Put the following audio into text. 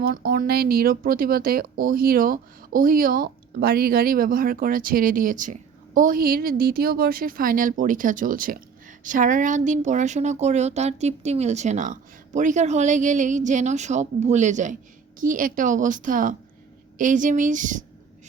এমন অন্যায়ের নীরব প্রতিবাদে অহিও বাড়ির গাড়ি ব্যবহার করা ছেড়ে দিয়েছে। অহির দ্বিতীয় বর্ষের ফাইনাল পরীক্ষা চলছে। সারা রাত দিন পড়াশোনা করেও তার তৃপ্তি মিলছে না। পরীক্ষার হলে গেলেই যেন সব ভুলে যায়। কী একটা অবস্থা! এই যে মিস।